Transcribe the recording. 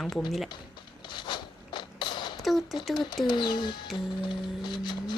งผมนี่แหละ ตูดตูดตูดตูดตูด